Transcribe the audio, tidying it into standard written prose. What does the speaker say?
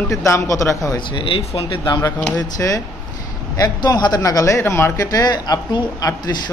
ফোনটির দাম কত রাখা হয়েছে? এই ফোনটির দাম রাখা হয়েছে একদম হাতের নাগালে। এটা মার্কেটে আপ টু 3800।